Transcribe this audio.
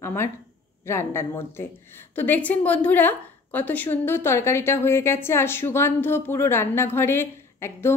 আমার রান্নার মধ্যে। তো দেখছেন বন্ধুরা, কত সুন্দর তরকারিটা হয়ে গেছে, আর সুগন্ধ পুরো রান্নাঘরে একদম।